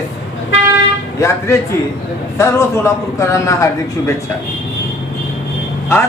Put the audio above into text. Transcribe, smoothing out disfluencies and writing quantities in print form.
यात्रेची सर्व सोलापूरकरांना हार्दिक शुभेच्छा. आज.